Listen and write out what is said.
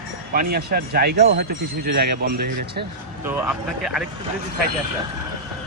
পানি আসার জায়গাও হয়তো কিছু কিছু জায়গায় বন্ধ হয়ে গেছে। তো আপনাকে আরেকটু যদি সাইডে আসা।